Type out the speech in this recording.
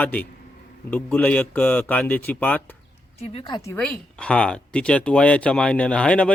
ते डुग्गूला एक कांद्याची पात. ती बी खाती बाई. हा, तिच्यात वयाच्या मायन्यानं आहे ना बाई.